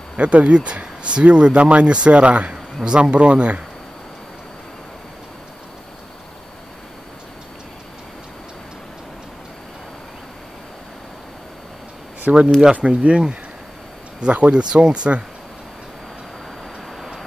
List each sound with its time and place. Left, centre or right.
0.2 s speech: right
2.5 s a sound: right
3.0 s speech: right
12.3 s speech: right